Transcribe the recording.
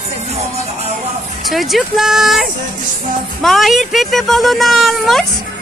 Çocuklar, Mahir Pepe balonu almış.